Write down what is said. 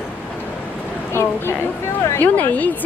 OK，有哪一